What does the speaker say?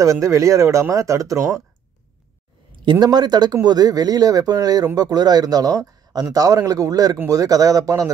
வந்து வெளியேற விடாமல் தடுத்துரும். இந்த மாதிரி தடுக்கும்போது வெளியில் வெப்பநிலை ரொம்ப குளிராக இருந்தாலும் அந்த தாவரங்களுக்கு உள்ளே இருக்கும்போது கதகதப்பான அந்த